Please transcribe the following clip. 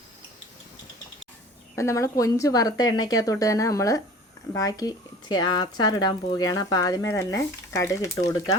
അപ്പം നമ്മൾ കൊഞ്ച് വറുത്ത എണ്ണയ്ക്കകത്തോട്ട് തന്നെ നമ്മൾ ബാക്കി അച്ചാറിടാൻ പോവുകയാണ്. അപ്പോൾ ആദ്യമേ തന്നെ കടുക് ഇട്ട് കൊടുക്കാം.